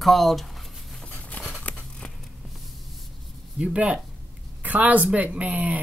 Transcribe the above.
Called, you bet, Cosmic Man.